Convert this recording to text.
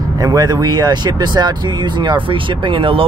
And whether we ship this out to you using our free shipping and the low